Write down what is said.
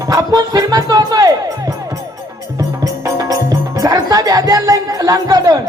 आपण श्रीमंत होतोय, घरचा व्याध्या लंकादन.